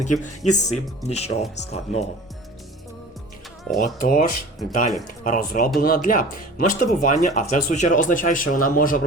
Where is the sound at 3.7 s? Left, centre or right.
Left.